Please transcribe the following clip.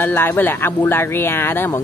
Lai với lại Ampularia đó mọi.